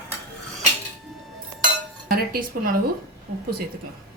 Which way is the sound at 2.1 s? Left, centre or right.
Right.